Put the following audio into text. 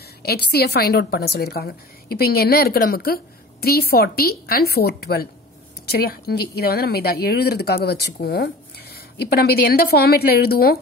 HCF find out பண்ண சொல்லியிருக்காங்க. இப்போ இங்கே என்ன இருக்கு நமக்கு? 340 and 412. சரியா? இங்கே இதை வந்து நம்ம இதை எழுதுறதுக்காக வச்சுக்குவோம். இப்போ நம்ம இது எந்த ஃபார்மேட்ல எழுதுவோம்?